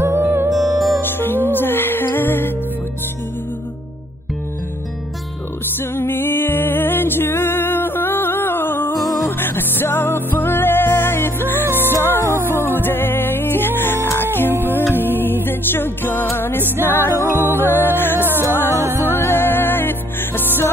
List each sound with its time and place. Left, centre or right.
0.0 s music: right
0.7 s music: centre
1.0 s music: left
5.8 s music: left
8.9 s music: centre
9.4 s music: left
18.2 s music: right
19.0 s music: left